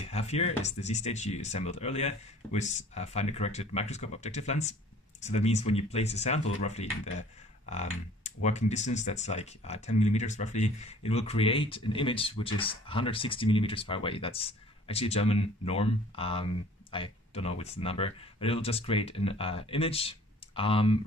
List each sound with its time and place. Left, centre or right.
0.0 s speech: centre